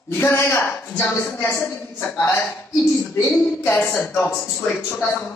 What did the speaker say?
लिखा रहेगा एग्जामिनेशन में, ऐसे भी लिख सकता है, it is raining cats and dogs. इसको एक छोटा सा।